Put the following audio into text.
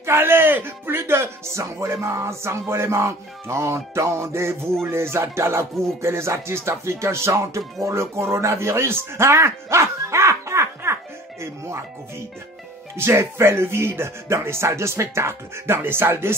Calais, plus de 100 volements, 100 volements. Entendez-vous les atalakou que les artistes africains chantent pour le coronavirus, hein? Et moi, Covid, j'ai fait le vide dans les salles de spectacle, dans les salles de